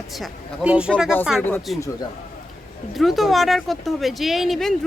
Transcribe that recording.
আচ্ছা, 300 টাকা পার গজ। 300 যান। দ্রুত অর্ডার করতে হবে, যেই নেবেন।